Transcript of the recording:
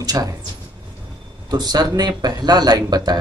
पूछा है। तो सर ने पहला लाइन बताया।